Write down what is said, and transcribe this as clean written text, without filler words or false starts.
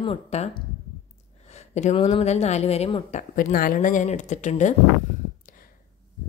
മുട്ട ഒരു 3 മുതൽ 4 വരെ മുട്ട, ഇപ്പോൾ ഒരു 4 എണ്ണം ഞാൻ എടുത്തിട്ടുണ്ട്.